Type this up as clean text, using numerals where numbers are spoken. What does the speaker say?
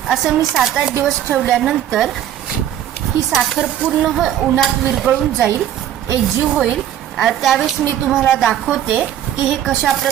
असं मी 7-8 दिवस ठेवल्यानंतर ही साखर पूर्ण उन्हात विरघळून जाईल, एकजीव होईल. त्यावेळेस मी तुम्हाला दाखवते की हे कशा.